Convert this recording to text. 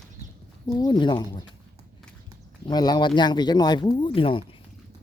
พู้นพี่น้อง แม่นหลังวัดย่างไปจักหน่อยพู้นพี่น้อง